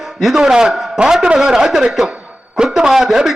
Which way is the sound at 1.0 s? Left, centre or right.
Centre.